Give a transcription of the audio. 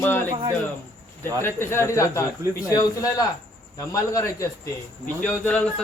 धमाल एकदम. जत्रेत कशासाठी जातात? पिशव्या उचलायला. धमाल करायची असते. पिशव्या उचलायला.